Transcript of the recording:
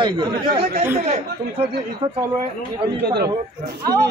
तुमचं जे इथं चालू आहे, आम्ही इथं आहोत.